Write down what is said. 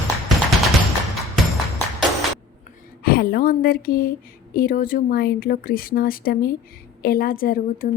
Hello అందరికీ, ఈరోజు మా ఇంట్లో కృష్ణాష్టమి ఎలా జరుగుతుంది.